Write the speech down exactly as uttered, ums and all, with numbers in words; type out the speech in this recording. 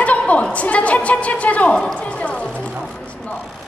최종본 진짜 최최최 최종. 최종.